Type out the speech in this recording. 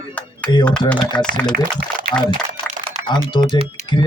এই অত্র এলাকার ছেলেদের। আর আন্তর্জাতিক।